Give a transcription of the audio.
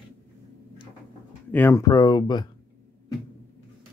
Amprobe.